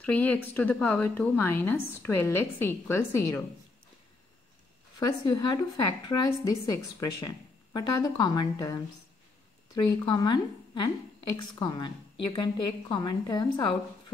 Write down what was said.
3x to the power 2 minus 12x equals 0. First, you have to factorize this expression. What are the common terms? 3 common and x common. You can take common terms out.